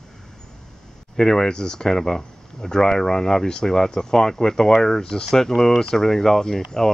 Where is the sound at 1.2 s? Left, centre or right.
Centre.